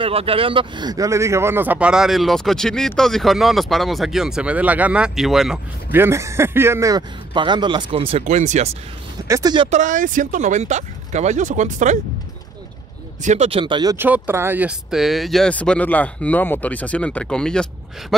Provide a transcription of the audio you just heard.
Guacareando. Ya le dije, vamos a parar en los cochinitos. Dijo, no, nos paramos aquí donde se me dé la gana. Y bueno, viene pagando las consecuencias. Este ya trae 190 caballos, ¿o cuántos trae? 188 trae, ya es, bueno, es la nueva motorización entre comillas. Más